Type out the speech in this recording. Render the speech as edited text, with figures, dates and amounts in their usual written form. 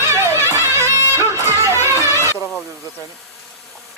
Türk milleti. Fotoğraf alıyoruz efendim.